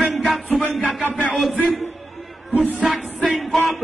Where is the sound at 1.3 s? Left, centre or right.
Centre.